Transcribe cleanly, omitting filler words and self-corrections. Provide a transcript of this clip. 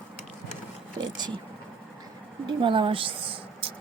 পেয়েছি ডিমালা মাছ।